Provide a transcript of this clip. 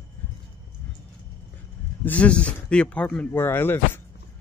This is the apartment where I live.